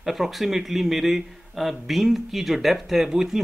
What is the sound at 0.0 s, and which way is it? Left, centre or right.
Speech, centre.